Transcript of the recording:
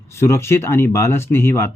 सुरक्षित आणि बालस्नेही.